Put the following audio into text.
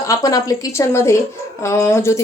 आपण आपल्या किचनमध्ये ज्योती.